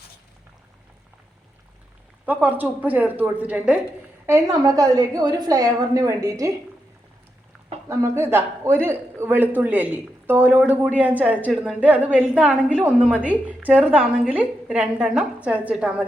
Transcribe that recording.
അപ്പോൾ കുറച്ച് ഉപ്പ് ചേർത്ത് കൊടുത്തിട്ടുണ്ട്. ഇനി നമുക്കതിലേക്ക് ഒരു ഫ്ലേവറിന് വേണ്ടിയിട്ട് നമുക്ക് ഇതാ ഒരു വെളുത്തുള്ളി അല്ലി തോലോട് കൂടി ഞാൻ ചതച്ചിടുന്നുണ്ട്. അത് വലുതാണെങ്കിൽ ഒന്ന് മതി, ചെറുതാണെങ്കിൽ രണ്ടെണ്ണം ചതച്ചിട്ടാൽ മതി.